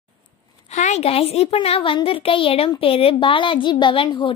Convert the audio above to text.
Hi guys, இப்போ நான் வந்திருக்க இடம் பேர் பாலாஜி பவன் ஹோட்டல்.